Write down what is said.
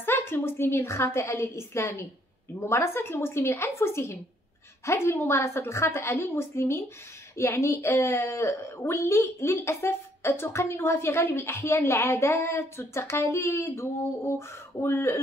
المسلمين الخاطئة للإسلام، الممارسات المسلمين أنفسهم، هذه الممارسات الخاطئة للمسلمين يعني واللي للأسف تقننها في غالب الأحيان العادات والتقاليد.